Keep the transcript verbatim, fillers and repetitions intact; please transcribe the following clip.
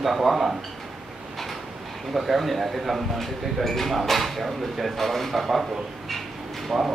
Ta khóa lại, chúng ta kéo nhẹ cái thân cái cái cây dưới mào lên, kéo lên trên, sau đó chúng ta khóa cửa, khóa.